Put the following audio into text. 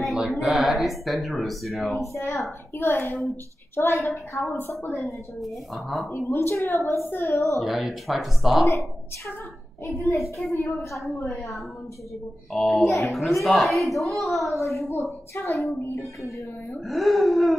Like that is dangerous. 있어요. 이거예요. 제가 이렇게 가고 있었거든요, 저기. 멈추려고 했어요. Yeah, you try to stop. 근데 차가 아니, 근데 계속 이렇게 가는 거예요. 안 멈춰지고. 근데 Oh, you couldn't stop. 여기가 여기 넘어가가지고 차가 여기 이렇게 오잖아요.